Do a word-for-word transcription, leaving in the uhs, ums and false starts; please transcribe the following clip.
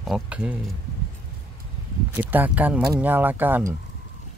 Oke, kita akan menyalakan.